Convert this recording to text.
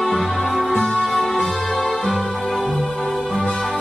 (no speech)